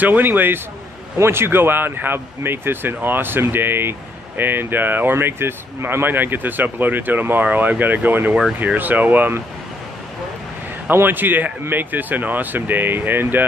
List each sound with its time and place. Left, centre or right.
0.0 s a man's voice: right
10.9 s speech: right